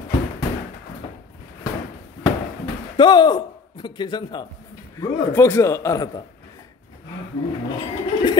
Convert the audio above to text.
더! 괜찮나? 뭐? 복서 알았다.